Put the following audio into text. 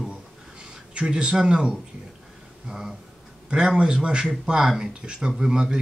Чудеса науки. Прямо из вашей памяти, чтобы вы могли.